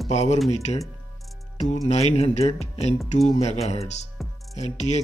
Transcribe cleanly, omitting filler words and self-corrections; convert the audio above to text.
power meter to 902 MHz and TX.